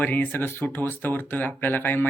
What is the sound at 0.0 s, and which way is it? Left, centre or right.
Speech, left.